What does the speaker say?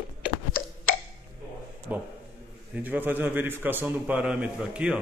Bom, a gente vai fazer uma verificação do parâmetro aqui, ó.